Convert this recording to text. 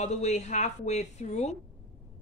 All the way halfway through.